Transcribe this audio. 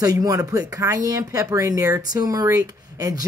So you want to put cayenne pepper in there, turmeric, and